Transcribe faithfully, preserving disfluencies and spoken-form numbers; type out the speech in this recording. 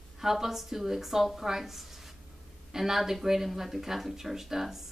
Help us to exalt Christ and not degrade him like the Catholic Church does.